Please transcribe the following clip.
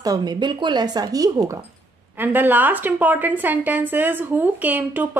में बिल्कुल ऐसा ही होगा। And the last important sentence is who came to